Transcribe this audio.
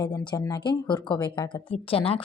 ಇದನ್ನು ಚೆನ್ನಾಗಿ ಹುರ್ಕೋಬೇಕಾಗತ್ತೆ. ಇದು ಚೆನ್ನಾಗಿ.